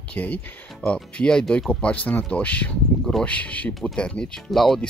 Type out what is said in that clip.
Ok, fie ai doi copaci sănătoși, groși și puternici, la o